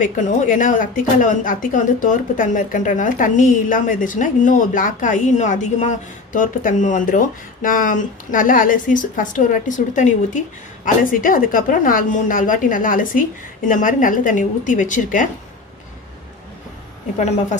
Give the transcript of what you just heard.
வைக்கணும். ஏன்னா அத்திக்காய் வந்து தோற்பு தன்மை இருக்குன்றனால தண்ணி இல்லாமல் இருந்துச்சுன்னா இன்னும் பிளாக் ஆகி இன்னும் அதிகமாக தோற்பு தன்மை வந்துடும். நான் நல்லா அலசி ஃபஸ்ட்டு ஒரு வாட்டி சுடு தண்ணி ஊற்றி அலசிட்டு அதுக்கப்புறம் 3-4 வாட்டி நல்லா அலசி இந்த மாதிரி நல்ல தண்ணி ஊற்றி வச்சுருக்கேன். இப்போ நம்ம ஃபஸ்ட்